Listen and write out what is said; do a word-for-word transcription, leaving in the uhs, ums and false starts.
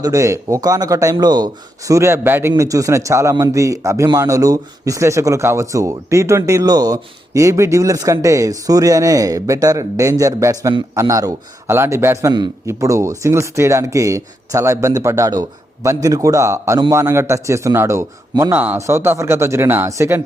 ఒకానొక టైంలో సూర్య బ్యాటింగ్ని చూసిన చాలామంది అభిమానులు, విశ్లేషకులు కావచ్చు, టీ ట్వంటీలో AB de Villiers కంటే సూర్యనే better danger batsmen అన్నారు. అలాంటి బ్యాట్స్మెన్ ఇప్పుడు సింగిల్స్ తీయడానికి చాలా ఇబ్బంది పడ్డాడు. బంతిని కూడా అనుమానంగా టచ్ చేస్తున్నాడు. మొన్న సౌత్ ఆఫ్రికాతో జరిగిన సెకండ్.